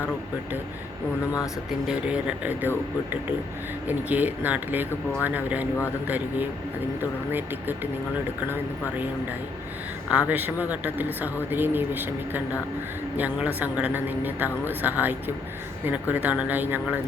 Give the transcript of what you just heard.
ഒപ്പിട്ട് 3 മാസത്തിന്റെ ഒരു ഇത് ഒപ്പിട്ടിട്ട് എനിക്ക് നാട്ടിലേക്ക് പോകാൻ അവർ അനുവാദം തരികയും അതിനെ തുടർന്ന് ടിക്കറ്റ് നിങ്ങൾ എടുക്കണമെന്ന് പറയുകയുണ്ടായി. ആ വിഷമഘട്ടത്തിൽ സഹോദരി, നീ വിഷമിക്കണ്ട, ഞങ്ങളെ സംഘടന നിന്നെ സഹായിക്കും, നിനക്കൊരു തണലായി ഞങ്ങൾ.